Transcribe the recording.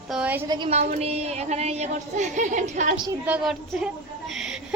তো এসে দেখি মামুনি এখানে ইয়ে করছে, ডাল সিদ্ধ করছে।